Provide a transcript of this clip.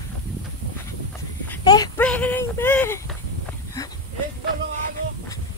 Espérenme. Esto lo hago.